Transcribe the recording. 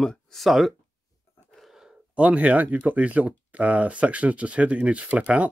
So on here, you've got these little sections just here that you need to flip out.